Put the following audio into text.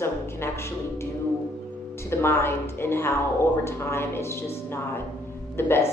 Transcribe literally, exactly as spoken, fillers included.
Can actually do to the mind and how over time it's just not the best.